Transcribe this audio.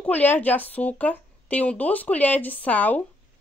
Colher de açúcar, tenho 2 colheres de sal.